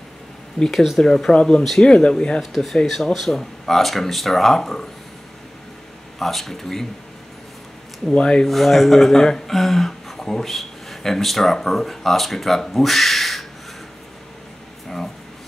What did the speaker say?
Because there are problems here that we have to face also. Ask Mr. Harper. Ask to him. Why we're there? Of course. And Mr. Harper asked to have Bush. You know.